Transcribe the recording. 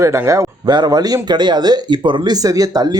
ஆயிட்டாங்க. வேற வழியும் கிடையாது. இப்போ ரிலீஸ் தேதியை தள்ளி.